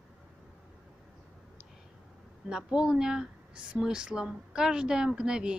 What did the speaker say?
Наполня смыслом каждое мгновение.